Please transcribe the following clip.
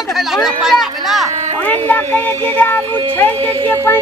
पानि लाबेला। पानि लए के एतियै तऽ आब उछलि जैतियै पानि।